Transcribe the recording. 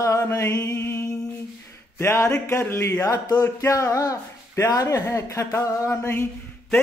नहीं, प्यार कर लिया तो क्या प्यार है खता नहीं।